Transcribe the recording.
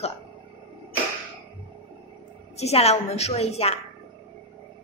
接下来我们说一下。